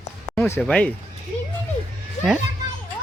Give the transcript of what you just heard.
શું છે ભાઈ? હે?